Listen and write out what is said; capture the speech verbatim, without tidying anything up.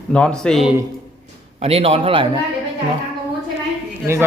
นอนสี่ อันนี้นอนเท่าไหร่นะ เดี๋ยวไปจ่ายตังค์ตรงนู้นใช่ไหม นี่ก็